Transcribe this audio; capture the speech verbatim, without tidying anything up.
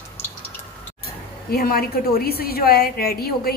ये हमारी कटोरी सी जो है रेडी हो गई।